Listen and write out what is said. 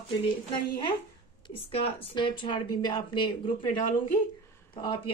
के लिए इतना ही है। इसका स्नैपचैट भी मैं अपने ग्रुप में डालूंगी, तो आप ये।